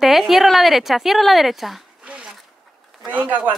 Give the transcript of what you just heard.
Cierra la derecha, cierra la derecha. Venga, guante.